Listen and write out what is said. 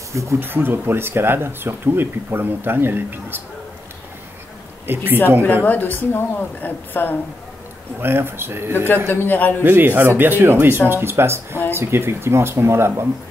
Le coup de foudre pour l'escalade, surtout, et puis pour la montagne et l'alpinisme. Et puis c'est un peu la mode aussi, non? Enfin, ouais, enfin, le club de minéralogie. Oui, alors bien sûr, oui, ce qui se passe, c'est qu'effectivement à ce moment-là, bon,